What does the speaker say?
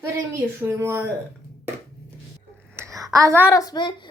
Перемішуємо. А зараз ми